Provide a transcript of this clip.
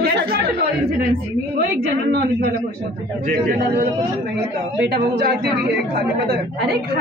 That's not a coincidence. वो एक general knowledge वाला क्वेश्चन था। जेके। नहीं था। बेटा वो जाती भी है खाली, पता है। अरे।